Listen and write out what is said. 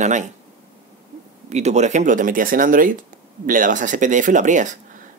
Nanai. Y tú, por ejemplo, te metías en Android, le dabas a ese PDF y lo abrías.